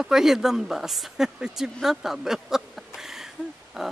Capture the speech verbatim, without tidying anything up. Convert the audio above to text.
Такой Донбасс. Темнота была.